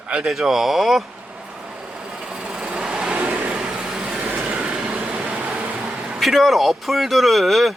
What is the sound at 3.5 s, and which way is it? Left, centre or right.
Vehicle, centre.